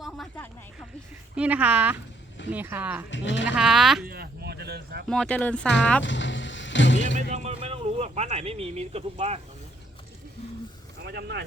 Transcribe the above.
มาจากไหนคะพี่ นี่นะคะ นี่ค่ะ นี่นะคะ เรือมอเจริญทรัพย์ มอเจริญทรัพย์ แถวนี้ไม่ต้องรู้หรอกบ้านไหนไม่มีมีเกือบทุกบ้านตรงนี้ เอามาจำหน่าย